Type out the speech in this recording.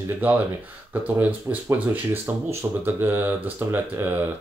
Нелегалами, которые используют через Стамбул, чтобы доставлять.